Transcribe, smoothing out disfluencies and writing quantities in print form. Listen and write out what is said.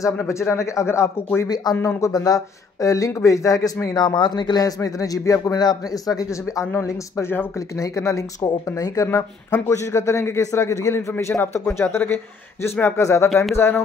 आपने बचे रहना कि अगर आपको कोई भी अननोन कोई बंदा लिंक भेजता है कि इसमें इनामात निकले हैं, इसमें इतने जीबी आपको मिला, आपने इस तरह के किसी भी अननोन लिंक्स पर जो है वो क्लिक नहीं करना, लिंक्स को ओपन नहीं करना। हम कोशिश करते रहेंगे कि इस तरह की रियल इन्फॉर्मेशन आप तक पहुँचाते रहें जिसमें आपका ज़्यादा टाइम भी ज़ाया ना हो।